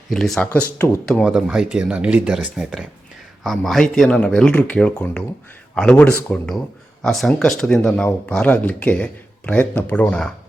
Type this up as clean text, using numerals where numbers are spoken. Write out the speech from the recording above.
ಇಲ್ಲಿ ಸಾಕಷ್ಟು ಉತ್ತಮವಾದ ಮಾಹಿತಿಯನ್ನು ನೀಡಿದ್ದಾರೆ ಸ್ನೇಹಿತರೆ. ಆ ಮಾಹಿತಿಯನ್ನು ನಾವೆಲ್ಲರೂ ಕೇಳಿಕೊಂಡು ಅಳವಡಿಸ್ಕೊಂಡು ಆ ಸಂಕಷ್ಟದಿಂದ ನಾವು ಪಾರಾಗಲಿಕ್ಕೆ ಪ್ರಯತ್ನ ಪಡೋಣ.